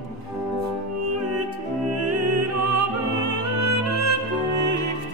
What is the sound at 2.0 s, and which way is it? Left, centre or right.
Music, right.